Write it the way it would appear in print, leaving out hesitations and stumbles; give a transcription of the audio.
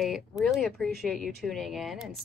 I really appreciate you tuning in and